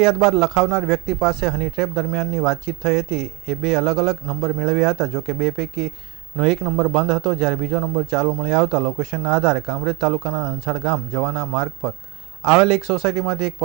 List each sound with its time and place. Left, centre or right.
0.0 s speech: centre